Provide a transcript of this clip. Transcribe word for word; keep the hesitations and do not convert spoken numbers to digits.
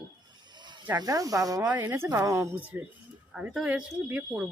জাগা বাবা মা এনেছে, বাবা মা বুঝবে। আমি তো এর সঙ্গে বিয়ে করবো।